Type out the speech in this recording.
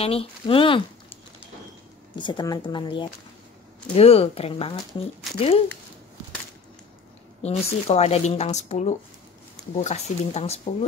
Nih, bisa teman-teman lihat. Duh, keren banget nih. Duh. Ini sih kalau ada bintang 10, gue kasih bintang 10.